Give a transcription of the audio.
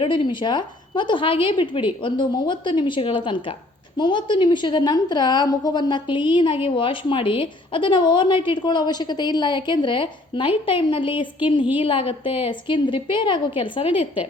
2 ನಿಮಿಷ ಮತ್ತು ಹಾಗೇ ಬಿಟ್ಬಿಡಿ ಒಂದು 30 ನಿಮಿಷಗಳ ತನಕ. 30 ನಿಮಿಷದ ನಂತರ ಮುಖವನ್ನು ಕ್ಲೀನಾಗಿ ವಾಶ್ ಮಾಡಿ ಅದನ್ನು ಓವರ್ನೈಟ್ ಇಟ್ಕೊಳ್ಳೋ ಅವಶ್ಯಕತೆ ಇಲ್ಲ. ಯಾಕೆಂದರೆ ನೈಟ್ ಟೈಮ್ನಲ್ಲಿ ಸ್ಕಿನ್ ಹೀಲ್ ಆಗುತ್ತೆ, ಸ್ಕಿನ್ ರಿಪೇರ್ ಆಗೋ ಕೆಲಸ ನಡೆಯುತ್ತೆ.